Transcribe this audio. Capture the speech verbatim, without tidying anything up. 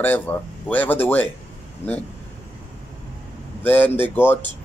Wherever, wherever they were. Ne? Then they got.